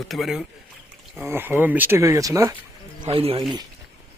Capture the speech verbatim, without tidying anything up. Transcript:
হতে পারে। ও, মিস্টেক হয়ে গেছে না? হয়নি হয়নি।